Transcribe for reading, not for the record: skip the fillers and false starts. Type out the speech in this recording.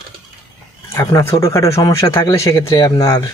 আপনার ছোটোখাটো সমস্যা থাকলে সেক্ষেত্রে আপনার।